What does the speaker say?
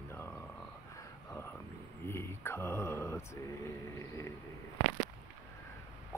波風。